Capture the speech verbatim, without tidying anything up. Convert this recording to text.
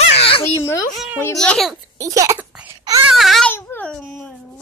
Will you move? Will you move? Yes, yes. I will move.